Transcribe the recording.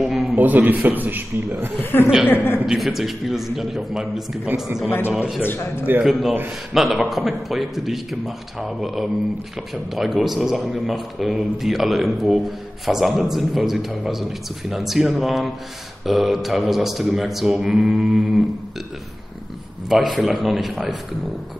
Außer die 40 Spiele. Ja, die 40 Spiele sind ja nicht auf meinem Mist gewachsen, sondern da war ich ja. Genau. Nein, aber Comic-Projekte, die ich gemacht habe, ich glaube, ich habe drei größere Sachen gemacht, die alle irgendwo versandet sind, weil sie teilweise nicht zu finanzieren waren. Teilweise hast du gemerkt, so, war ich vielleicht noch nicht reif genug.